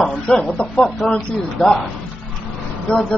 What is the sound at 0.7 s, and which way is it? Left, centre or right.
A man's voice, centre.